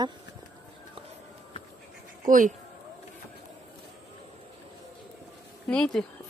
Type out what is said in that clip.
কই নেই তো।